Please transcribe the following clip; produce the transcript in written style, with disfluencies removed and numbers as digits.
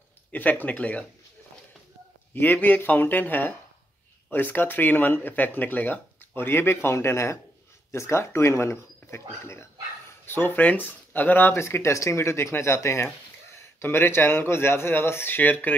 Effect निकलेगा। ये भी एक फाउंटेन है और इसका 3 in 1 effect निकलेगा, और ये भी एक फाउंटेन है जिसका 2 in 1 effect निकलेगा। सो फ्रेंड्स, अगर आप इसकी टेस्टिंग वीडियो देखना चाहते हैं तो मेरे चैनल को ज़्यादा से ज़्यादा शेयर करें।